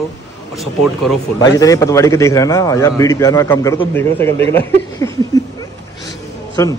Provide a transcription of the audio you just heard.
और सपोर्ट करो फुल। भाई जितने पतवाड़ी के देख रहे हैं ना यार, बीड़ी पियानो कम करो, तुम देख रहे हो शकल देखना। सुन।